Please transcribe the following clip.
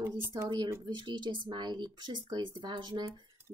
historię lub wyślijcie smajlik. Wszystko jest ważne.